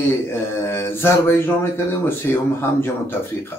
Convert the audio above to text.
ضرب اجرا می‌کردیم و سیوم هم جمع و تفریق.